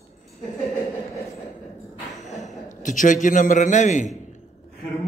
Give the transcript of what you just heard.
Tu çay kirina min re newî?